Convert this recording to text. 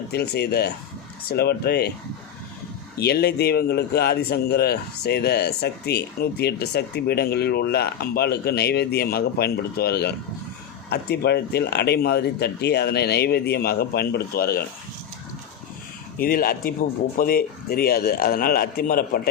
செய்த சிலவற்றை எல்லை தெய்வங்களுக்கு ஆதிசங்கரர் செய்த சக்தி 108 சக்தி பீடங்களில் உள்ள அம்பாளுக்கு நைவேத்தியமாக பயன்படுத்துவார்கள். அத்திப்பழத்தில் அடை மாதிரி தட்டி அதனை நைவேத்தியமாக பயன்படுத்துவார்கள். இதில் அத்திப்பூ பூப்பதே தெரியாது. அதனால் அத்திமரப்பட்டை.